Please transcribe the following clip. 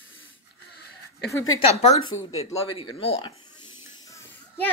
If we picked up bird food, they'd love it even more. Yeah.